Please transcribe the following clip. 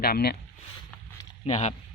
ดำเนี่ย ครับ